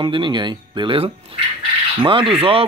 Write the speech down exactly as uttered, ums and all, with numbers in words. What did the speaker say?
De ninguém, beleza? Manda os ovos.